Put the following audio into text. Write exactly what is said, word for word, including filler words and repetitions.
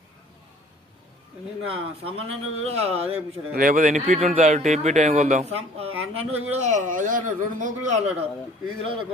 నిన్న సమ్మన్న కూడా అదే ముచ్చట. లేకపోతే ఎన్ని ఫీట్లు ఉంటుంది? టేప్ పెట్టి అయినా కొలుద్దాం. అన్న కూడా అదే అన్నాడు, రెండు మోకులు కావాలట వీధిలో.